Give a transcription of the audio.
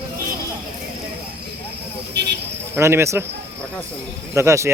ಅಣ್ಣ, ನಿಮ್ಮ ಹೆಸರು? ಪ್ರಕಾಶ್. ಪ್ರಕಾಶ್.